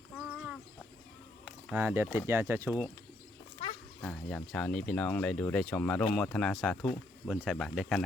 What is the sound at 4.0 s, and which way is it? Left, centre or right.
Speech, centre.